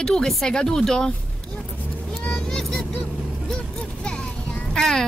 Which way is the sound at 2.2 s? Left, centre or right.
Centre.